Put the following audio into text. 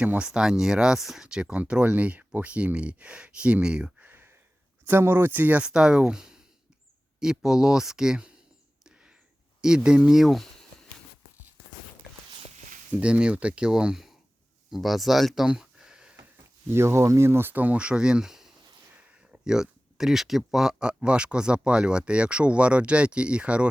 Останній раз чи контрольний по хімію. В цьому році я ставив і полоски, і димів таким базальтом. Його мінус в тому, що він його трішки важко запалювати. Якщо в вароджеті і хорош.